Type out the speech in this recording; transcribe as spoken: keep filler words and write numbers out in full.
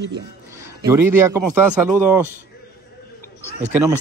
Yuridia, ¿cómo estás? Saludos. Es que no me